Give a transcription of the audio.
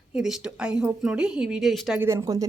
ಇದಿಷ್ಟು. I hope ನೋಡಿ ಈ ವಿಡಿಯೋ ಇಷ್ಟ ಆಗಿದೆ ಅನ್ಕೊತೀನಿ.